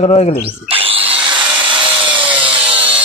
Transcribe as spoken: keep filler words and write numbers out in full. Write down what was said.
Iglesia.